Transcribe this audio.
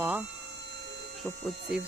Щоб оці.